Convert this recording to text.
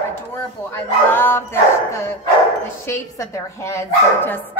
Adorable. I love the shapes of their heads. They're just